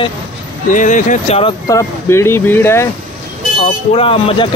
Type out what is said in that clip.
ये देखें चारों तरफ भीड़ ही भीड़ है और पूरा मजा।